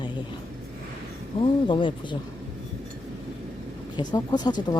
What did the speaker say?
아이예요. 너무 예쁘죠? 그래서 코사지도.